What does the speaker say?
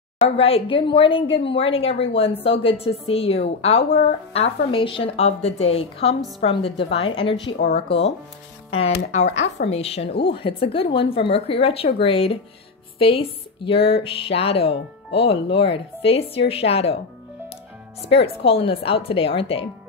All right. Good morning. Good morning, everyone. So good to see you. Our affirmation of the day comes from the Divine Energy Oracle. And our affirmation, ooh, it's a good one for Mercury retrograde. Face your shadow. Oh, Lord, face your shadow. Spirit's calling us out today, aren't they?